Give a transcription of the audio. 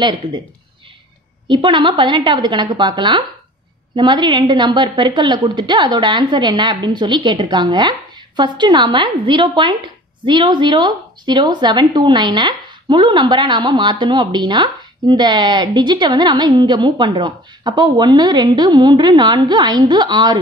இருக்குது. இப்போ நம்ம 18வது கணக்கு பார்க்கலாம். இந்த மாதிரி ரெண்டு நம்பர் பெருக்கல்ல கொடுத்துட்டு அதோட ஆன்சர் என்ன அப்படின்னு சொல்லி கேட்டிருக்காங்க. ஃபர்ஸ்ட் நாம 0.000729 முழு நம்பராக நாம மாற்றணும் அப்படின்னா இந்த டிஜிட்டை வந்து நம்ம இங்கே மூவ் பண்ணுறோம். அப்போ 1 2 3 4 5 6.